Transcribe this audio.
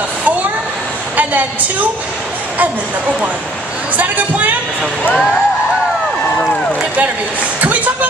4, and then 2, and then number 1. Is that a good plan? It better be. Can we talk about